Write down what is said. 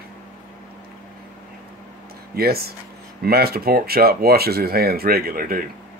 Yes, Master Porkchop washes his hands regular, too.